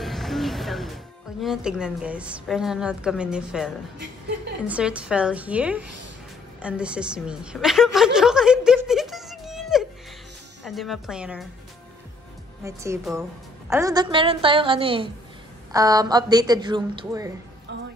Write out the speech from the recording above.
Huwag niyo na tignan, guys. Pero nanonood kami ni Fel. Insert Fel here. And this is me. Meron pa chocolate dip dito sa gilid. I'm doing my planner. My table. Alam mo that meron tayong ano eh, updated room tour.